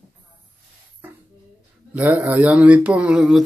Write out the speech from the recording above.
לא, היה מפה.